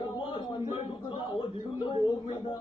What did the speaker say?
와, 정말 좋다. 와, 늙었다. 너무.